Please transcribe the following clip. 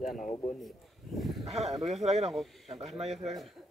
Entoki esirakita enkop, enkarna ai esirakita.